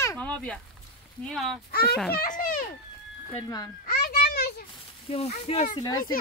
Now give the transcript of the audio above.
ماما بیا. میا. بفرمایید. خیلی ممنون. بیا بیا وسیله وسیله.